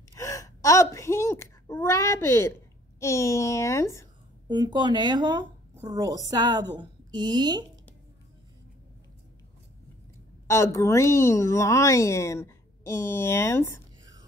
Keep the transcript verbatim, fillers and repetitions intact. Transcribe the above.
A pink rabbit and Un conejo rosado y a green lion and.